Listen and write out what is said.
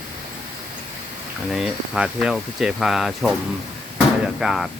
อันนี้พาเที่ยวพี่เจพาชมบรรยากาศ